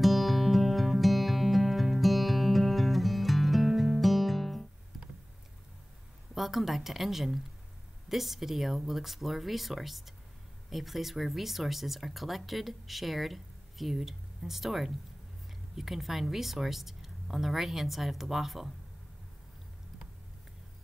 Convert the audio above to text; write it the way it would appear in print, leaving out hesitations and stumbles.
Welcome back to Engine. This video will explore Resourced, a place where resources are collected, shared, viewed, and stored. You can find Resourced on the right-hand side of the waffle.